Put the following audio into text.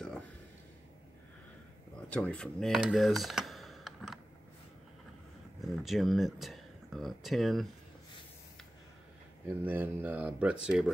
Tony Fernandez. And a Gem Mint 10. And then Bret Saber.